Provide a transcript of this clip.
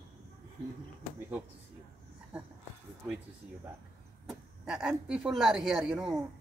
We hope to see you. We pray to see you back. And people are here.